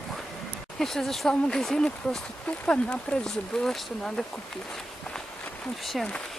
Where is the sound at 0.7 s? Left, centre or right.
Centre.